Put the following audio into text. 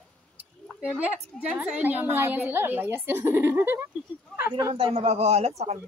Pero dyan sa inyo, mga Sila, layas sila. Hindi naman tayo mababawalan sa kanila.